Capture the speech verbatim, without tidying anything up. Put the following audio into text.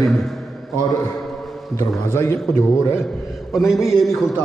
में। और दरवाज़ा ये कुछ और है, और नहीं भाई ये नहीं खुलता।